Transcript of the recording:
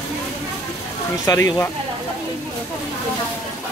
Yung sariwa.